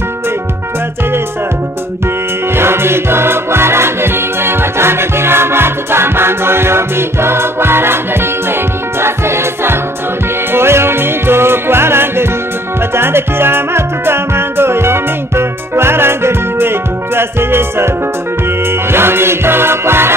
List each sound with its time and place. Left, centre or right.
2.5 s music: right